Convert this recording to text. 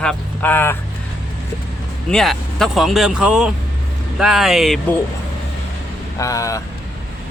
ครับ เนี่ยเจ้าของเดิมเขา ได้บุ